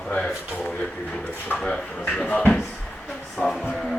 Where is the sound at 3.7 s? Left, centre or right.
Centre.